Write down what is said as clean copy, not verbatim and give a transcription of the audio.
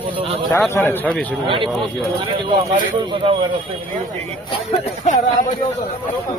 426 રૂપિયા ભાવ ગયો.